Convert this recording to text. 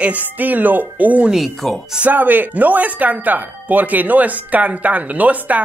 estilo único. ¿Sabe? No es cantar, porque no es cantando, no está.